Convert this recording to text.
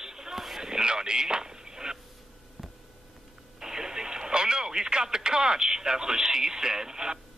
Nunny. Oh no, he's got the conch. That's what she said.